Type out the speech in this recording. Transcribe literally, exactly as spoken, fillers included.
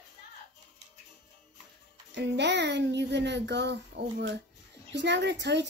And then you're gonna go over. He's not gonna tell you.